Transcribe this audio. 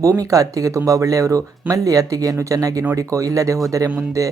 ಭೂಮಿಕಾ ಅತ್ತಿಗೆ ತುಂಬಾ ಒಳ್ಳೆಯವರು. ಮಲ್ಲಿ ಅತ್ತಿಗೆಯನ್ನು ಚೆನ್ನಾಗಿ ನೋಡಿಕೋ, ಇಲ್ಲದೆ ಹೋದರೆ ಮುಂದೆ.